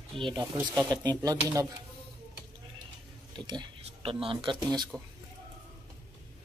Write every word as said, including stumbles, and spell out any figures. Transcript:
ये अडाप्टर इसका करते हैं प्लग इन अब, ठीक है, इसको टर्न ऑन करते हैं इसको।